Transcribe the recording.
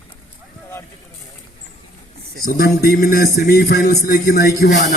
സ്വന്തം ടീമിനെ സെമി ഫൈനൽസിലേക്ക് നയിക്കുവാൻ.